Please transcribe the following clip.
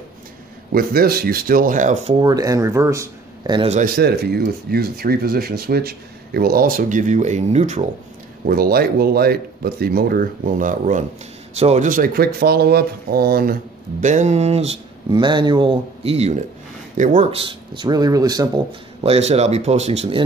With this, you still have forward and reverse. And as I said, if you use a three-position switch, it will also give you a neutral where the light will light, but the motor will not run. So just a quick follow-up on Ben's manual eUnit. It works. It's really, really simple. Like I said, I'll be posting some